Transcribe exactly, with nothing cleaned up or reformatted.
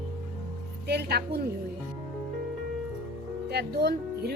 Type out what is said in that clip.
तेल तापून घेऊया. त्यात दोन हिरव्या.